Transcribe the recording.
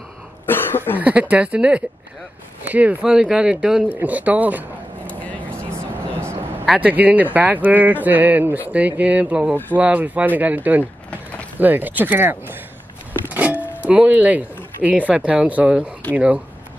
Testing it? Yep. Shit, we finally got it done, installed. Yeah, your seat's so close. After getting it backwards and mistaken, blah blah blah, we finally got it done. Look, check it out. I'm only like 85 pounds, so you know.